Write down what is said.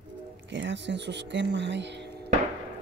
Que hacen sus quemas ahí.